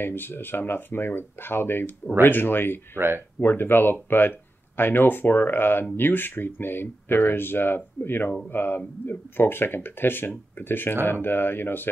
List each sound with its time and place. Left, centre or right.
0.0 s speech: left